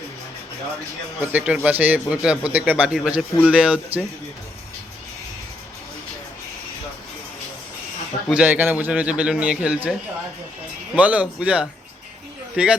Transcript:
প্রত্যেকটার পাশে, প্রত্যেকটা বাটির পাশে ফুল দেওয়া হচ্ছে। পূজা এখানে বসে রয়েছে, বেলুন নিয়ে খেলছে। বলো পূজা, ঠিক আছে?